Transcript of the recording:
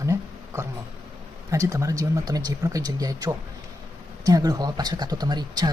અને કર્મ. આજે તમારા જીવનમાં તમે જે પણ કઈ જગ્યાએ છો ત્યાં આગળ હોવા પાછળ કાં તો તમારી ઈચ્છા.